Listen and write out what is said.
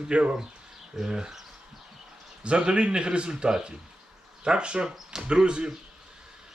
Ділом задовільних результатів. Так що, друзі,